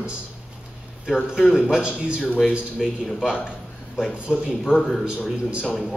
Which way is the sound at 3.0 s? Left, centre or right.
Centre.